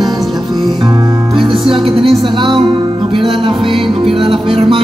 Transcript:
La fe. Puedes decir al que tenés al lado, no pierdas la fe, no pierdas la fe, hermano.